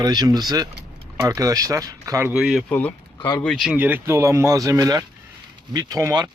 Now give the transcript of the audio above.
Aracımızı arkadaşlar kargoyu yapalım. Kargo için gerekli olan malzemeler: bir tomar.